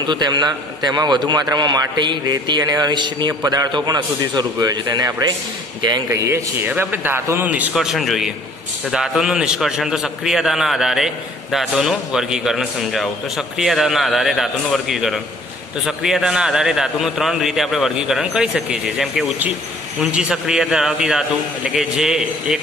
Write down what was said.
પરંતુ તેમાં વધુ માત્રામાં માટી, રેતી અને અનિચ્છનીય પદાર્થો પણ અશુદ્ધિ સ્વરૂપે હોય છે, તેને આપણે ગેંગ કહીએ છીએ. હવે આપણે ધાતુનું નિષ્કર્ષણ જોઈએ તો ધાતુનું નિષ્કર્ષણ, તો સક્રિયતાના આધારે ધાતુનું વર્ગીકરણ સમજાવો. તો સક્રિયતાના આધારે ધાતુનું વર્ગીકરણ, તો સક્રિયતાના આધારે ધાતુનું ત્રણ રીતે આપણે વર્ગીકરણ કરી શકીએ છીએ. જેમ કે ઊંચી સક્રિયતા ધરાવતી ધાતુ, એટલે કે જે એક